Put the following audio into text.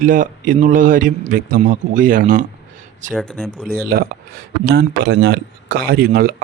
ഇല്ല എന്നുള്ള കാര്യം വ്യക്തമാക്കുകയാണ്. ചേട്ടനെ പോലെയല്ല, ഞാൻ പറഞ്ഞാൽ കാര്യങ്ങൾ.